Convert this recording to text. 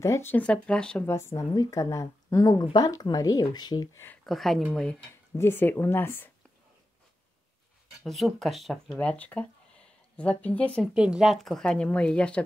Serdecznie zapraszam Was na mój kanał Mukbang Maria Usi. Kochani moi, dzisiaj u nas zupka szczaplóweczka. Za 55 lat, kochani moi, jeszcze